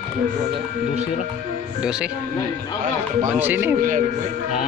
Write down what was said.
12 ra. 12. Bansin eh.